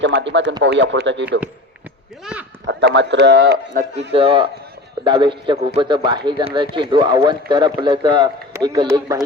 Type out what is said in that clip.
माध्यमातून पाहूया पुढचा चेंडू. आता मात्र नक्कीच डाव्याच्या खूपच बाहेर जाणारा चेंडू, अवांतर प्लस एक लेग बाहेर.